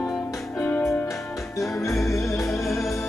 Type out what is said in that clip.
There is.